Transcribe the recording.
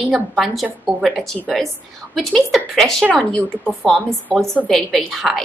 Being a bunch of overachievers, which means the pressure on you to perform is also very, very high.